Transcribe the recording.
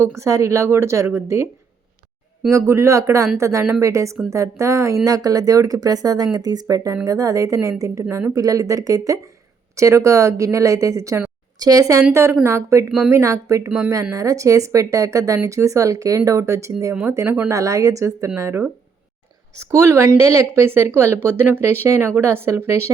ఒక్కొక్కసారి ఇలా కూడా జరుగుద్ది. ఇంకా గుళ్ళో అక్కడ అంత దండం పెట్టేసుకున్న తర్వాత ఇందాకల్లా దేవుడికి ప్రసాదంగా తీసి పెట్టాను కదా, అదైతే నేను తింటున్నాను. పిల్లలిద్దరికైతే చెరొక గిన్నెలు అయితే ఇచ్చాను. చేసేంతవరకు నాకు పెట్టు మమ్మీ, నాకు పెట్టు మమ్మీ అన్నారా. చేసి పెట్టాక దాన్ని చూసి వాళ్ళకి ఏం డౌట్ వచ్చిందేమో తినకుండా అలాగే చూస్తున్నారు. School one day లేకపోయేసరికి వాళ్ళు పొద్దున ఫ్రెష్ అయినా కూడా అసలు ఫ్రెష్.